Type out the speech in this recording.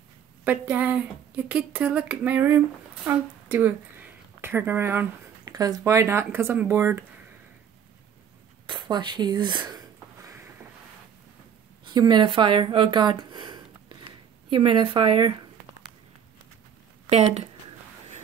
But you get to look at my room. I'll do a turn around, because why not? Because I'm bored. Plushies. Humidifier. Oh god. Humidifier. Bed.